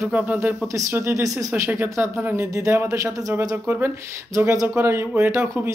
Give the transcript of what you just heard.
আপনাদের প্রতিশ্রুতি দিচ্ছি। তো সেক্ষেত্রে আপনারা নির্দ্বিধায় আমাদের সাথে যোগাযোগ করবেন। যোগাযোগ করার ওয়েটাও খুব।